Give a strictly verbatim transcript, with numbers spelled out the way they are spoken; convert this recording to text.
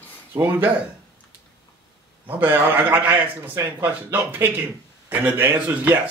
So what we betting? My bad. I, I, I asked him the same question. No, pick it. And the answer is yes.